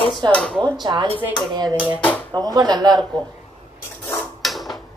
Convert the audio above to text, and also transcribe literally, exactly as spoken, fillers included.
டேஸ்ட்டாக இருக்கும், சான்ஸே கிடையாதுங்க, ரொம்ப நல்லாயிருக்கும்.